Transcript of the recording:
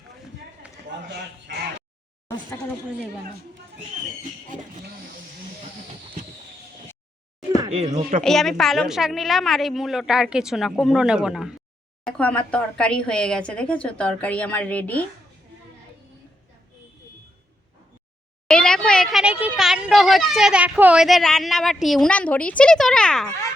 5 টাকার উপরে যাবে না। এই আমি পালং শাক নিলাম আর এই মূলোটা, আর কিছু না, কুমড়ো নেবো না। দেখো আমার তরকারি হয়ে গেছে, দেখেছো? তরকারি আমার রেডি। এই দেখো এখানে কি কাণ্ড হচ্ছে, দেখো এদের রান্না বাটি। উনান ধরিয়েছিলি তোরা?